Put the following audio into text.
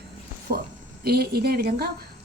ఇదే విధంగా.